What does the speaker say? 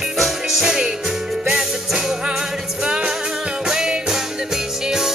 Food is shitty, the beds are too hard, it's far away from the beach.